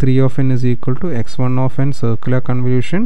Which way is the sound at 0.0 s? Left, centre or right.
Right.